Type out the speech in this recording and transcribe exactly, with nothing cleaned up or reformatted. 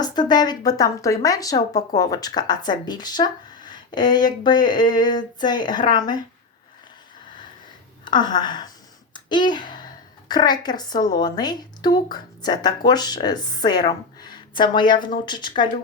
дев'яносто дев'ять, бо там той менша упаковочка, а це більша, е, якби е, цей грами. Ага. І крекер солоний тук, це також з сиром. Це моя внучечка любить.